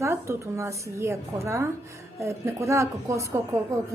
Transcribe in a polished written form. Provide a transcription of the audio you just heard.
Тут у нас є кора, не кора, а кокос.